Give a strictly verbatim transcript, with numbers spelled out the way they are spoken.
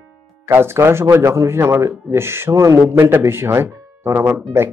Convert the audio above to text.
কাজ করার সময় যখন বেশি আমার যে সময় মুভমেন্টটা বেশি হয় তখন আমার ব্যাক।